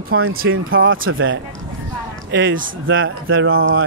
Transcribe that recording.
Disappointing part of it is that there are